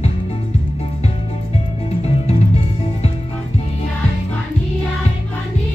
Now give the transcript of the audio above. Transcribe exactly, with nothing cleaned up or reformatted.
(no speech)